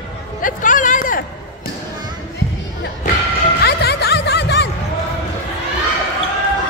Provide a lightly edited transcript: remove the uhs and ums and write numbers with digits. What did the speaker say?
Let's go, Leute! 1, 1, 1, 1, 1!